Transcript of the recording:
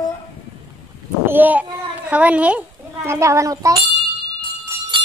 ये हवन है, यहाँ पे हवन होता है।